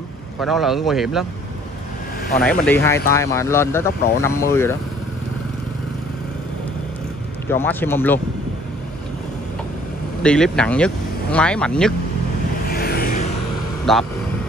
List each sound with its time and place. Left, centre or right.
0.5 s speech: centre
2.6 s speech: centre
7.4 s speech: centre
10.2 s speech: centre
12.6 s vehicle: left
13.9 s speech: centre